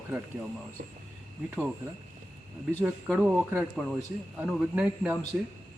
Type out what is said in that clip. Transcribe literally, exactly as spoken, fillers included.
અખરાટ કહેવામાં આવે છે, મીઠો અખરાટ. બીજો એક કડવો અખરાટ પણ હોય છે. આનું વૈજ્ઞાનિક નામ છે.